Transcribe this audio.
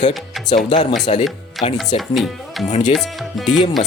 तिखट, चवदार मसाले आणि चटणी म्हणजेच DM.